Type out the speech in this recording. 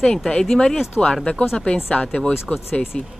Senta, e di Maria Stuarda cosa pensate voi scozzesi?